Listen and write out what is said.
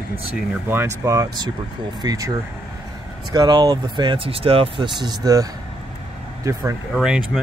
You can see in your blind spot, super cool feature. It's got all of the fancy stuff. This is the different arrangement.